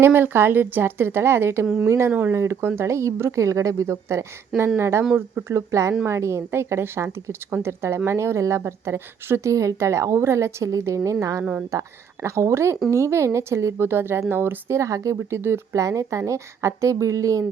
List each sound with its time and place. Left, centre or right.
0.0 s a woman's voice: right
5.5 s a woman's voice: right
14.8 s speech: right